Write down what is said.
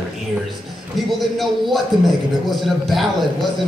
Ears. People didn't know what to make of it. Was it a ballad? Was it